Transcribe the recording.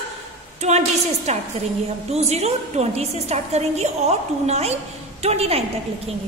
20 से स्टार्ट करेंगे हम, 2 0 20 से स्टार्ट करेंगे और 2 9 29 तक लिखेंगे।